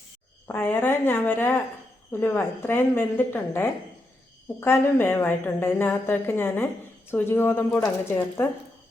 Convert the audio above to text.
പയറ്, ഞവര, ഉലുവ ഇത്രയും വെന്തിട്ടുണ്ട്. മുക്കാലും വേവായിട്ടുണ്ട്. ഇതിനകത്തേക്ക് ഞാൻ സൂചി ഗോതമ്പൂടെ അങ്ങ് ചേർത്ത്.